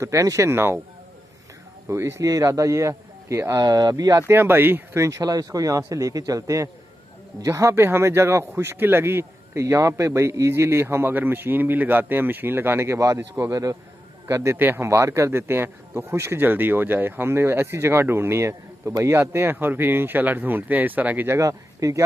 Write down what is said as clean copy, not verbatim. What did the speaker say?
तो टेंशन ना हो। तो इसलिए इरादा ये है कि अभी आते हैं भाई तो इंशाल्लाह इसको यहाँ से लेके चलते हैं जहाँ पे हमें जगह खुश्क लगी कि यहाँ पे भाई इजीली हम अगर मशीन भी लगाते हैं, मशीन लगाने के बाद इसको अगर कर देते हैं, हमवार कर देते हैं तो खुश्क जल्दी हो जाए। हमने ऐसी जगह ढूंढनी है, तो भाई आते हैं और फिर इंशाल्लाह ढूंढते हैं इस तरह की जगह। फिर क्या।